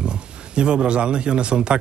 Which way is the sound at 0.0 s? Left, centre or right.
Right.